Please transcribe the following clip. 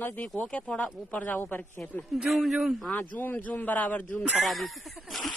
नजदीक हो के थोड़ा ऊपर जाओ, ऊपर खेत में। Zoom zoom. हाँ, जूम जूम बराबर जूम शराबी।